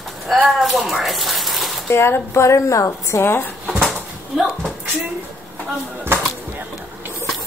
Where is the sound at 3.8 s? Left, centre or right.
Centre.